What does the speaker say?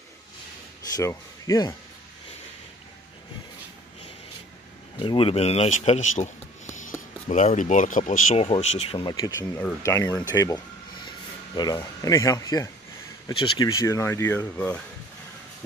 So, yeah. It would have been a nice pedestal. But I already bought a couple of sawhorses from my kitchen or dining room table. But anyhow, yeah. It just gives you an idea of